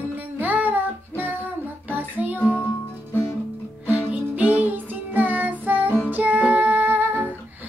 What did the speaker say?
Nangangarap na mapasayo, hindi sinasadya.